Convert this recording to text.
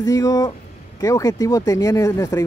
Digo, ¿qué objetivo tenía nuestra